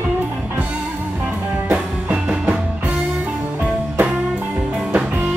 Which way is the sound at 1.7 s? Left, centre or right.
Centre.